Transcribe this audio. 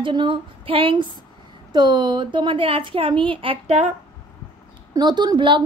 জন্য thanks. তো তোমাদের আজকে আমি একটা নতুন ব্লগ।